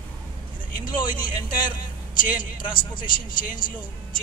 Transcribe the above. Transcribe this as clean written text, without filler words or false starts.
ఇందులో ఇది entire chain, transportation చైన్లో.